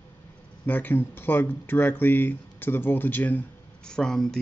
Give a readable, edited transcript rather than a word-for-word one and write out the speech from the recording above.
That can plug directly to the Voltagen from